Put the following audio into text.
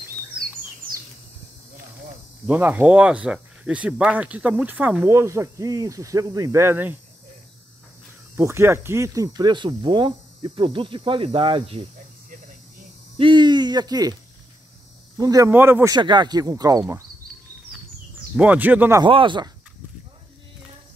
Dona Rosa. Esse bairro aqui tá muito famoso aqui em Sossego do Imbé, né? Porque aqui tem preço bom e produto de qualidade. E aqui? Não demora, eu vou chegar aqui com calma. Bom dia, Dona Rosa.